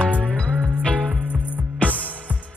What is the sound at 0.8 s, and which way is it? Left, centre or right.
Music, centre.